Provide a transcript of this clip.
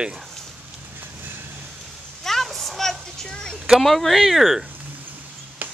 Now I'm gonna smoke the tree. Come over here.